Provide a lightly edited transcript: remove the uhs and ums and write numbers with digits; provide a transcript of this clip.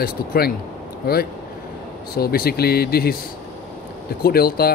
As to crank. Alright, so basically this is the CodeDelta.